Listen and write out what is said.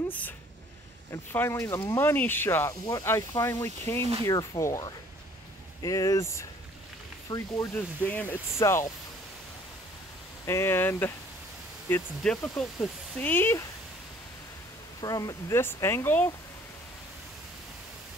And finally, the money shot, what I finally came here for, is Three Gorges Dam itself. And it's difficult to see from this angle.